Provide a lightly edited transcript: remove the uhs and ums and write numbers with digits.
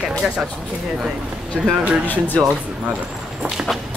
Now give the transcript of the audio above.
改名叫小群群乐队。这天是一身基佬子，妈的。